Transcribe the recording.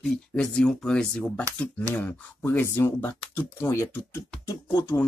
Epi rès diri, ou pran rès diri, ou bat tout men w, ou pran rès diri, ou bat tout ponyèt ou, tout kote ou.